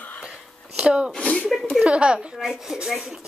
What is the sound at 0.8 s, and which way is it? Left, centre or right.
Speech, right.